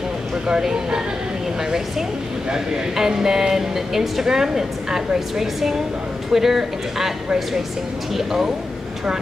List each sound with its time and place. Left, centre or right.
0.5 s speech: centre
2.5 s speech: centre
8.1 s speech: centre